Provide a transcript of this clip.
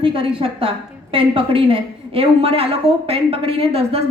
કરી શકતા પેન પકડીને. એ ઉંમરે આ લોકો પેન પકડીને 10 10.